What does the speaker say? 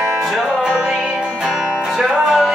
Jolene, Jolene.